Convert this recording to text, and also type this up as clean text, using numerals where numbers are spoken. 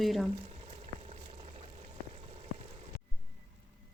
Shriram.